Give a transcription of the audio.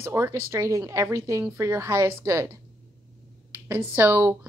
Orchestrating everything for your highest good. And so